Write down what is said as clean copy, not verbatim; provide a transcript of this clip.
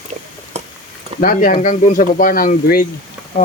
Dati hanggang doon sa baba ng Duwig.